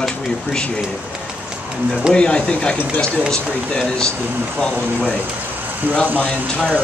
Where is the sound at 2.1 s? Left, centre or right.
Left.